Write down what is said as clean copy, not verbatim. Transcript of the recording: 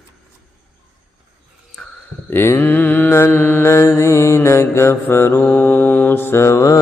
إن الذين كفروا سواء.